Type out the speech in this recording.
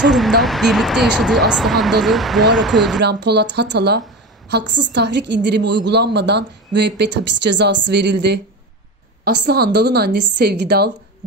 Çorum'da birlikte yaşadığı Aslıhan Dal'ı boğarak öldüren Polat Hatal'a haksız tahrik indirimi uygulanmadan müebbet hapis cezası verildi. Aslıhan Dal'ın annesi Sevgi Dal,